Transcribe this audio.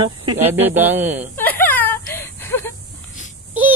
Sabi ba?